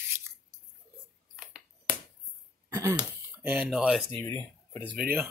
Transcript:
And the last DVD for this video.